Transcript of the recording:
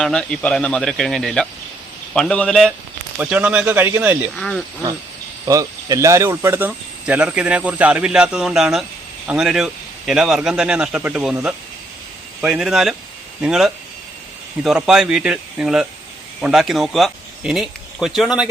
ആണ് ഈ പറയുന്ന മധുരക്കിഴങ്ങിന്റെ ഇല. പണ്ട് മുതലേ കൊച്ചുണ്ണമ്മയൊക്കെ കഴിക്കുന്നതല്ലയോ? അപ്പോൾ എല്ലാവരും ഉൾപ്പെടുത്തും. ചിലർക്ക് ഇതിനെക്കുറിച്ച് അറിവില്ലാത്തതുകൊണ്ടാണ് അങ്ങനൊരു ഇല വർഗം തന്നെ നഷ്ടപ്പെട്ടു പോകുന്നത്. അപ്പോൾ എന്നിരുന്നാലും നിങ്ങൾ ഇത് ഉറപ്പായും വീട്ടിൽ നിങ്ങൾ ഉണ്ടാക്കി നോക്കുക. ഇനി കൊച്ചുണ്ണമ്മയ്ക്ക്.